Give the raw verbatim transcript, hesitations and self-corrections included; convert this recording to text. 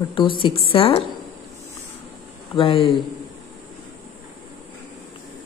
Two six are twelve.